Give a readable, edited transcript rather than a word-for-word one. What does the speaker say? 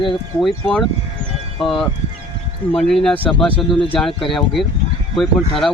કોઈ પણ મંડળીના સભાસદોને જાણ કર્યા વગર કોઈ પણ ઠરાવ.